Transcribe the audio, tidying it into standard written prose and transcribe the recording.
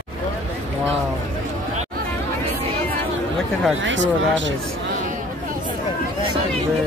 Wow. Look at how cool that is. Very